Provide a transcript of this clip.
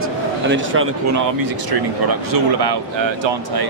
And then just around the corner, our music streaming product is all about Dante.